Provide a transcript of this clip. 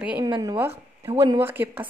يا اما ال noir، هو ال noir كيبقى.